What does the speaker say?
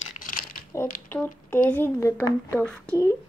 Ето тези две пантовки.